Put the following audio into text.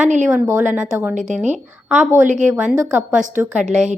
ನಾನಿಲ್ಲಿ ಒಂದು ಬೌಲನ್ನು ತಗೊಂಡಿದ್ದೀನಿ. ಆ ಬೌಲಿಗೆ 1 ಕಪ್ಪಷ್ಟು ಕಡಲೆ.